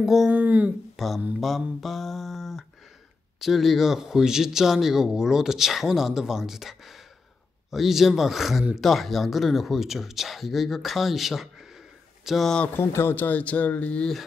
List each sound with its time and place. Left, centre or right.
0.0 s speech: centre
0.3 s speech: right
0.9 s mantra: centre
1.4 s speech: centre
12.7 s speech: left